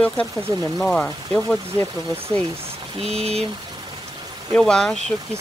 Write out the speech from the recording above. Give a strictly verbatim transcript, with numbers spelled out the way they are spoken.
Eu quero fazer menor, eu vou dizer pra vocês que eu acho que